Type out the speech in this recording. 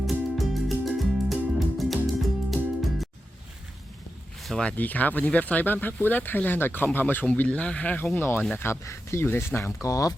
สวัสดีครับ วันนี้เว็บไซต์บ้านพักฟูและ thailand.com พามาชมวิลล่า 5 ห้องนอนนะครับ ที่อยู่ในสนามกอล์ฟ